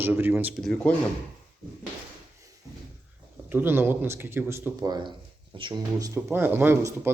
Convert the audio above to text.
В рівень з підвіконням. А тут вона от наскільки виступає. А чому виступає? А має виступати.